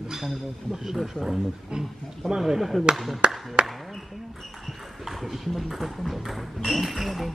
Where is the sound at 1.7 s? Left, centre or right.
Centre.